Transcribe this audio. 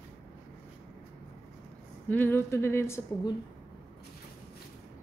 Niluluto nila yan sa pugon.